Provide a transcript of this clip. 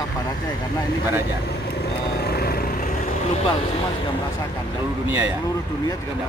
Sabar aja ya, karena ini Sabar aja. Global semua juga merasakan. Seluruh dunia ya. Seluruh dunia juga.